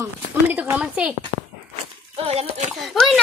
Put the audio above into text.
Amo dito kalamansi. Oh, lami. Uy,